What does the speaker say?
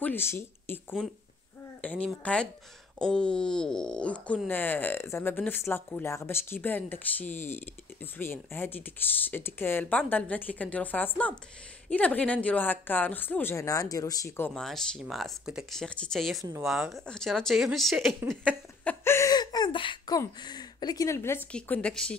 كلشي يكون يعني مقاد ويكون زعما بنفس la couleur باش كيبان داكشي زوين. هادي ديك الباندا البنات اللي كنديرو في راسنا، الا بغينا نديرو هكا نغسلو وجهنا، نديرو شي gommage، شي ماسك وداكشي. أختي حتى هي في ال noir، أختي راه حتى هي ماشي نضحككم، ولكن البنات كيكون داكشي.